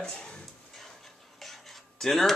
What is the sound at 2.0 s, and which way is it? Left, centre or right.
Speech, centre.